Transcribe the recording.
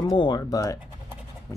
More, but when